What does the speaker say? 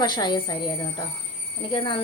വാഷായ സാരിയായിരുന്നു കേട്ടോ. എനിക്ക്.